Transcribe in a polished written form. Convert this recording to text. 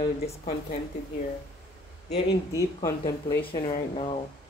Discontented here. They're in deep contemplation right now.